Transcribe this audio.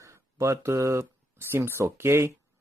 but seems okay.